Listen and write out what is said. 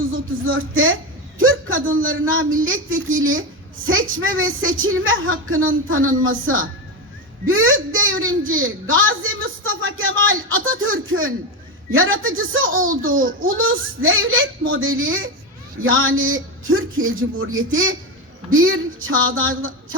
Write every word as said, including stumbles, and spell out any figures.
Otuz dörtte Türk kadınlarına milletvekili seçme ve seçilme hakkının tanınması. Büyük devrimci Gazi Mustafa Kemal Atatürk'ün yaratıcısı olduğu ulus devlet modeli, yani Türkiye Cumhuriyeti bir çağda,